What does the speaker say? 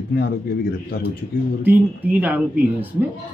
कितने आरोपी अभी गिरफ्तार हो चुके हैं? और तीन आरोपी हैं इसमें।